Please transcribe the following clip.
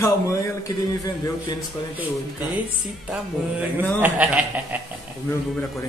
Tamanho, ela queria me vender o tênis 48, cara. Desse tamanho. Pô, daí não, né, cara? O meu número é